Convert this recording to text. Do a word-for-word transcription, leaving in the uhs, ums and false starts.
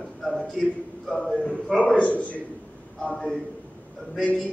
uh, keep uh, the collaboration uh, the making.